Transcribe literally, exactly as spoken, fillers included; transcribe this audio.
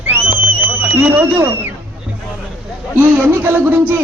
ఈరోజు ఈ ఎన్నికల గురించి.